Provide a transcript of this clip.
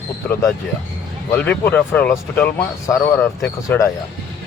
પુત્ર દાઝ્યા. વલભીપુર રેફરલ હોસ્પિટલમાં સારવાર અર્થે ખસેડાયા.